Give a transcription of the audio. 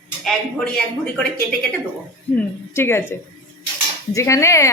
এক ভরি এক ভরি করে কেটে কেটে দেবো। ঠিক আছে, যেখানে।